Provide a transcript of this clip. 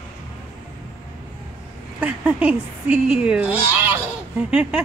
I see you.